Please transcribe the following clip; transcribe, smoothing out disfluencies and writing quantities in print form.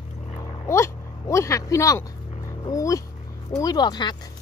โอ้ย โอ้ย หักพี่น้อง อุ้ย อุ้ย ดอกหัก